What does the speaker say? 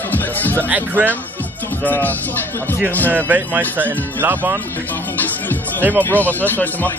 Das ist unser Akram, unser amtierender Weltmeister in Laban. Sag mal, Bro, was wirst du heute machen?